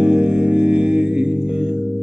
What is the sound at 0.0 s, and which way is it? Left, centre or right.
Music, centre.